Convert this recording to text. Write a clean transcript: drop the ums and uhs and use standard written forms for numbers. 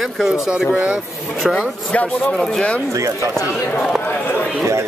Stamkos autograph, Trout, precious metal gem. So you got top two. Yeah.